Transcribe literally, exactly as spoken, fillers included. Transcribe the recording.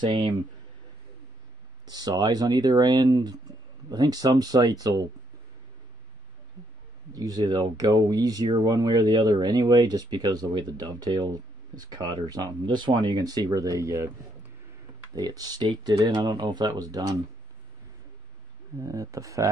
Same size on either end. I think some sights will usually they'll go easier one way or the other anyway, just because of the way the dovetail is cut or something. This one you can see where they uh, they had staked it in. I don't know if that was done at the